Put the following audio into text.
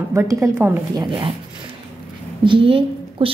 Vertical form में दिया गया है। ये कुछ।